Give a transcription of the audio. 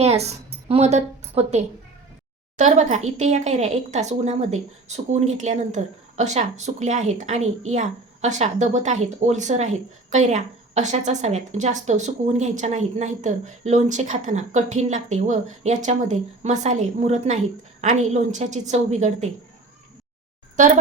मदत होते. तर बघा, इथे या कैऱ्या 1 तास उन्हामध्ये सुकवून घेतल्यानंतर अशा सुकल्या आहेत आणि या अशा दबत आहेत, ओलसर आहेत. कैऱ्या अशाच असाव्यात, जास्त सुकवून घ्यायच्या नाहीत, नाहीतर लोणचे खाताना कठीण लागते व याच्यामध्ये मसाले मुरत नाहीत आणि लोणच्याची चव बिघडते. तर.